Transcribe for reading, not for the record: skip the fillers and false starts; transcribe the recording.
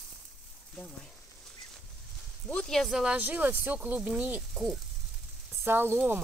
Давай. Вот я заложила всю клубнику соломой.